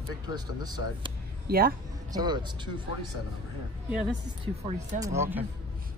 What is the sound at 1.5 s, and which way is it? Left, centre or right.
Speech, right.